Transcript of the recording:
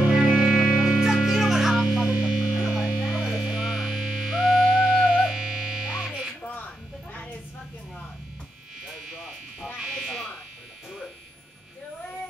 いっちゃっていいのかな。 That is wrong. That is wrong. That is fucking wrong. That is wrong. That is wrong. Do it. Do it.